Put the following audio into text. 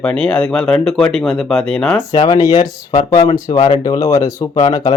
பண்ணி அதுக்கு மேலே ரெண்டு கோட்டிங் வந்து பார்த்தீங்கன்னா 7 years performance warranty உள்ள ஒரு சூப்பரான கலர்.